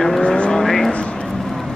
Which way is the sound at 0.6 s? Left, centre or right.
Centre.